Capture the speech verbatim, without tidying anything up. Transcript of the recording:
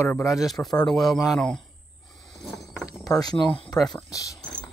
But I just prefer to weld mine on. Personal preference.